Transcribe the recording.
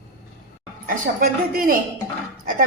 अशा पद्धतीने आता.